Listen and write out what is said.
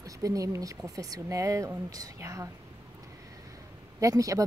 Ich bin eben nicht professionell und ja, werde mich aber